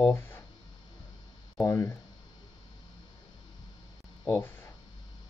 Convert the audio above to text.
Off, on, off.